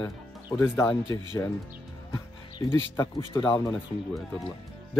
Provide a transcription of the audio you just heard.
Odevzdání těch žen. I když tak už to dávno nefunguje tohle.